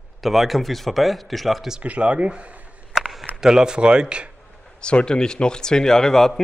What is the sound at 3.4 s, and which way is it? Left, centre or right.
Speech, centre.